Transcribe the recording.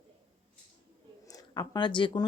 আপনারা যে কোনো